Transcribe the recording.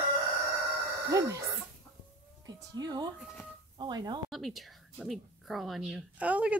Goodness. Look at you. Oh, I know. Let me crawl on you. Oh, look at